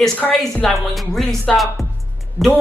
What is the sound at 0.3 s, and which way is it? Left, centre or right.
A woman's voice, centre.